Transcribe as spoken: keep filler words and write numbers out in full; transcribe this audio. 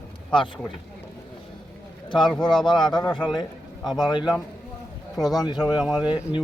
Pass করি। তারপর আবার আঠারো সালে আবার আইলাম প্রধান হিসাবে আমার। নিউ।